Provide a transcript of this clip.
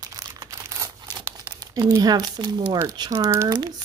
And we have some more charms.